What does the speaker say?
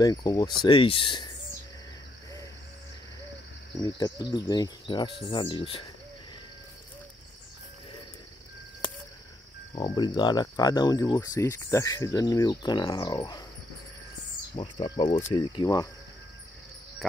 Bem com vocês? Comigo tá tudo bem, graças a Deus. Obrigado a cada um de vocês que tá chegando no meu canal. Vou mostrar pra vocês aqui uma